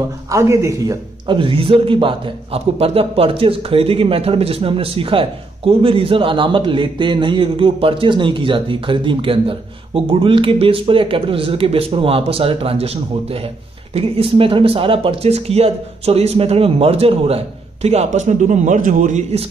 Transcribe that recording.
आगे देखिए, अब रिजर्व की बात है। आपको पता है परचेज खरीदी के मेथड में जिसमें हमने सीखा है कोई भी रिजर्व अनामत लेते नहीं है, क्योंकि वो परचेज नहीं की जाती खरीदी के अंदर, वो गुडविल के बेस पर या कैपिटल रिजर्व के बेस पर वहां पर सारे ट्रांजेक्शन होते हैं। लेकिन इस मेथड में सारा परचेज किया, सॉरी इस मेथड में मर्जर हो रहा है, ठीक है, आपस में दोनों मर्ज हो रही है, इस